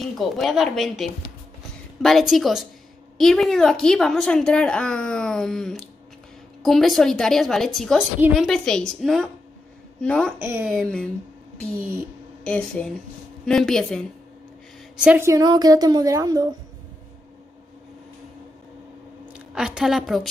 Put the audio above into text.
Voy a dar 20. Vale, chicos, ir viniendo aquí, vamos a entrar a cumbres solitarias, ¿vale, chicos? Y no empecéis, no empiecen. No empiecen. Sergio, no, quédate moderando. Hasta la próxima.